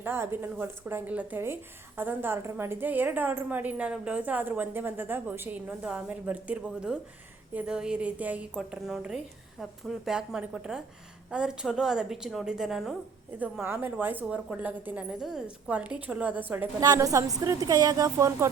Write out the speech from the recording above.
ಅಭಿ ನನ್ಗೆ ಹೊಲ್ಸ್ಕೊಡಂಗಿಲ್ಲ ಅಂತೇಳಿ ಅದೊಂದು ಆರ್ಡ್ರ್ ಮಾಡಿದ್ದೆ. ಎರಡು ಆರ್ಡ್ರ್ ಮಾಡಿ ನಾನು ಬ್ಲೌಸ್, ಆದ್ರೆ ಒಂದೇ ಬಂದದ. ಬಹುಶಃ ಇನ್ನೊಂದು ಆಮೇಲೆ ಬರ್ತಿರಬಹುದು. ಇದು ಈ ರೀತಿಯಾಗಿ ಕೊಟ್ರು ನೋಡ್ರಿ, ಫುಲ್ ಪ್ಯಾಕ್ ಮಾಡಿ ಕೊಟ್ರ. ಆದ್ರೆ ಚಲೋ ಅದ, ಬಿಚ್ಚಿ ನೋಡಿದ್ದೆ ನಾನು. ಇದು ಆಮೇಲೆ ವಾಯ್ಸ್ ಓವರ್ ಕೊಡ್ಲಾಕತ್ತೀನಿ ನಾನು. ಇದು ಕ್ವಾಲಿಟಿ ಚಲೋ ಅದ ಸೊಳ್ಳೆ. ನಾನು ಸಂಸ್ಕೃತಿ ಕೈಯಾಗ ಫೋನ್ ಕೊಟ್ಟು.